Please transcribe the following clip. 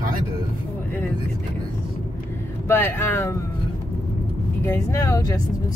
Kind of. Well, it is good news. But you guys know Justin's been